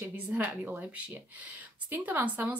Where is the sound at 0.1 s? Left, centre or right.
Right.